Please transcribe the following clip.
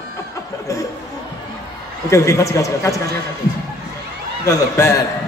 오케이, 오케이, 같이 같이 같이. 같이 같이 같이. You guys are bad.